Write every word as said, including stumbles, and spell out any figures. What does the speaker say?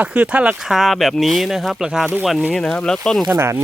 คือถ้าราคาแบบนี้นะครับ ราคาทุกวันนี้นะครับ แล้วต้นขนาด